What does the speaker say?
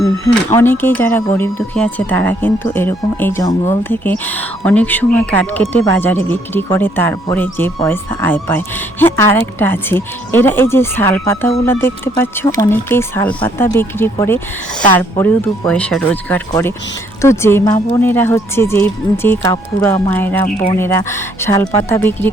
অনেকেই যারা গরিব দুঃখী আছে তারা কিন্তু এরকম এই জঙ্গল থেকে অনেক সময় কাঠ কেটে বাজারে বিক্রি করে, তারপরে যে পয়সা আয় পায়। হ্যাঁ, আর একটা আছে, এরা এই যে শাল পাতাগুলো দেখতে পাচ্ছ, অনেকেই শাল পাতা বিক্রি করে তারপরেও দু পয়সা রোজগার করে। তো যে মা বোনেরা হচ্ছে, যে কাকুরা মায়েরা বোনেরা শাল পাতা বিক্রি।